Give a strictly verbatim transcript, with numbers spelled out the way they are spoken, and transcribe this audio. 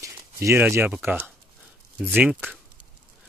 ये रहा जी आपका जिंक।